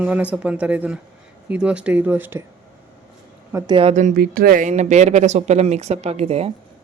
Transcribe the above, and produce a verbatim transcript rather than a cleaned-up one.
ಸೊಪ್ಪು ಅಂತಾರೆ ಇದನ್ನು. ಇದು ಅಷ್ಟೇ, ಇದು ಅಷ್ಟೇ. ಮತ್ತು ಅದನ್ನು ಬಿಟ್ಟರೆ ಇನ್ನು ಬೇರೆ ಬೇರೆ ಸೊಪ್ಪೆಲ್ಲ ಮಿಕ್ಸಪ್ ಆಗಿದೆ.